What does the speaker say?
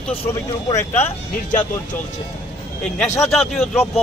শ্রমিকদের উপর একটা নির্যাতন চলছে। এই নেশা জাতীয় দ্রব্য।